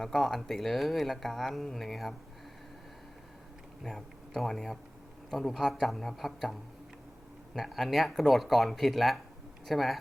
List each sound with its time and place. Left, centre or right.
0.0 s speech: centre
3.8 s speech: centre